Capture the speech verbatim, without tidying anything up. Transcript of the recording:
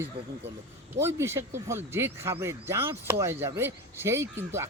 বপন করলো। ওই বিষাক্ত ফল যে খাবে, যার ছোঁয়ায় যাবে, সেই কিন্তু।